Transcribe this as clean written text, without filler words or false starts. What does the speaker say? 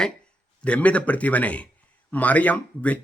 രമ്യതപ്പെടുത്തിയവനെ Mariyam.